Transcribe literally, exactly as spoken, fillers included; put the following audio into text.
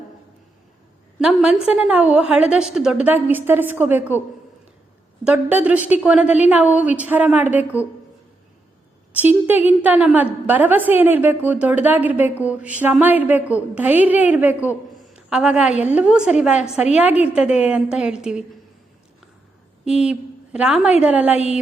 ನಮ್ಮ ಮನಸ್ಸನ್ನು ನಾವು ಹಳದಷ್ಟು ದೊಡ್ಡದಾಗಿ ವಿಸ್ತರಿಸ್ಕೋಬೇಕು. ದೊಡ್ಡ ದೃಷ್ಟಿಕೋನದಲ್ಲಿ ನಾವು ವಿಚಾರ ಮಾಡಬೇಕು. ಚಿಂತೆಗಿಂತ ನಮ್ಮ ಭರವಸೆ ಏನಿರಬೇಕು, ದೊಡ್ಡದಾಗಿರಬೇಕು, ಶ್ರಮ ಇರಬೇಕು, ಧೈರ್ಯ ಇರಬೇಕು. ಆವಾಗ ಎಲ್ಲವೂ ಸರಿ ಸರಿಯಾಗಿ ಇರ್ತದೆ ಅಂತ ಹೇಳ್ತೀವಿ. ಈ ರಾಮ ಇದಾರಲ್ಲ, ಈ.